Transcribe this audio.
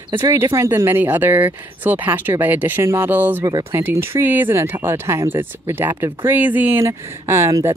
That's very different than many other silvopasture by addition models where we're planting trees, and a lot of times it's adaptive grazing that